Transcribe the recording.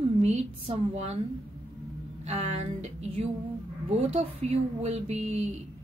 Meet someone and you both of you will be